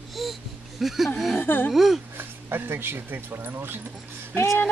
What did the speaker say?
I think she thinks what I know she thinks. And